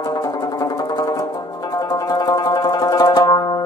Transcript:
(no speech)